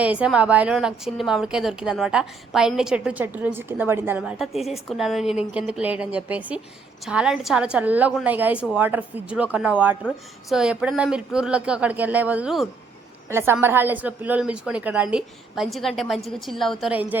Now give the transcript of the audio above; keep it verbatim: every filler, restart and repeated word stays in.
చేసాం. ఆ బావిలో నాకు చిన్ని మామిడికాయ దొరికింది అనమాట. పైన చెట్టు చెట్టు నుంచి కింద పడింది అనమాట. తీసేసుకున్నాను నేను, ఇంకెందుకు లేట్ అని చెప్పేసి. చాలా అంటే చాలా చల్లగా ఉన్నాయి గైస్ వాటర్, ఫ్రిడ్జ్లో కన్నా వాటర్. సో ఎప్పుడన్నా మీరు టూర్లోకి అక్కడికి వెళ్ళే బదులు ఇలా సమ్మర్ హాలిడేస్లో పిల్లలు పిలుచుకొని ఇక్కడ రండి. మంచిగా అంటే మంచిగా చిల్ అవుతారు, ఎంజాయ్.